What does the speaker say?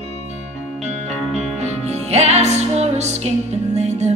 He asked for escape and laid the